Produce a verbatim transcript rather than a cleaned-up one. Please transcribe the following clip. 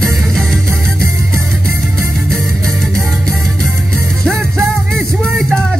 全场一起为大。